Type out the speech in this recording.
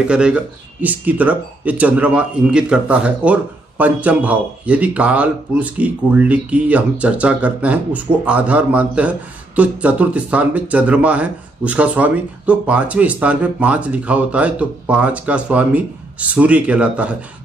करेगा, इसकी तरफ ये चंद्रमा इंगित करता है। और पंचम भाव, यदि काल पुरुष की कुंडली की हम चर्चा करते हैं, उसको आधार मानते हैं, तो चतुर्थ स्थान में चंद्रमा है उसका स्वामी, तो पांचवें स्थान पे 5 लिखा होता है, तो 5 का स्वामी सूर्य कहलाता है।